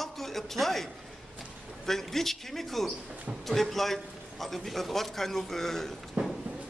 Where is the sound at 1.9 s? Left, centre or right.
Centre.